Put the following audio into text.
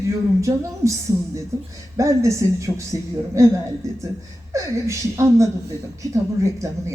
Seviyorum canımsın dedim. Ben de seni çok seviyorum Emel dedi. Öyle bir şey anladım dedim. Kitabın reklamını.